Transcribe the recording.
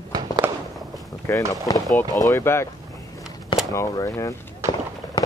Okay, now pull the bolt all the way back. No, right hand.